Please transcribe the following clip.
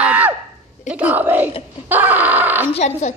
It got me! I'm trying to.